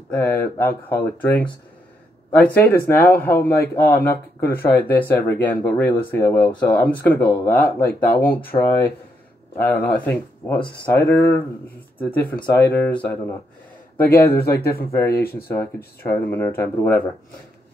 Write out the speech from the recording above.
Alcoholic drinks. I say this now, how I'm like, oh, I'm not going to try this ever again, but realistically I will. So I'm just going to go with that. Like, that I won't try, I don't know, I think, what is the cider? The different ciders, I don't know. But again, there's like different variations, so I could just try them another time, but whatever.